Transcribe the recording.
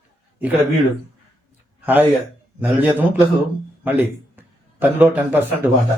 ఇక్కడ వీడు హాయిగా నెల జీతము ప్లస్ మళ్ళీ పనిలో 10% వాటా.